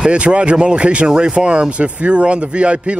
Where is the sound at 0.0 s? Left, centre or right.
Right.